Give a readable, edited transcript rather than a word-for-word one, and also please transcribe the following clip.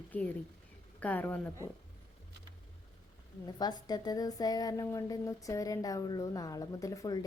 കയറി കാറ് വന്നപ്പോൾ. ഇന്ന് ഫസ്റ്റത്തെ ദിവസമായ കാരണം കൊണ്ട് ഇന്ന് ഉച്ചവരെ ഉണ്ടാവുള്ളൂ. നാളെ മുതൽ ഫുൾ.